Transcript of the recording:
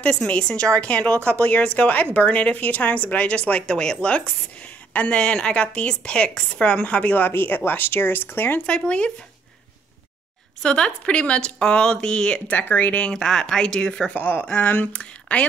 This mason jar candle a couple years ago. I burn it a few times, but I just like the way it looks. And then I got these picks from Hobby Lobby at last year's clearance, I believe. So that's pretty much all the decorating that I do for fall. I am